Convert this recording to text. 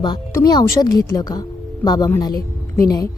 तुम्ही औषध घेतलं का? बाबा म्हणाले, विनय.